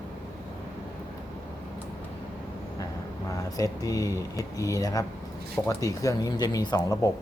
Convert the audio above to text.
มาเซตที่ HE นะครับ ปกติเครื่องนี้มันจะมี 2 ระบบ